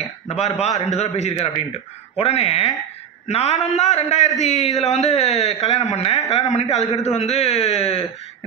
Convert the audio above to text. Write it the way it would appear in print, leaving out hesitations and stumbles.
இந்த பாருப்பா 2 தடவை பேசியிருக்காரு அப்படின்ட்டு. உடனே நானும் தான் 2000 இதில் வந்து கல்யாணம் பண்ணேன். கல்யாணம் பண்ணிவிட்டு அதுக்கடுத்து வந்து.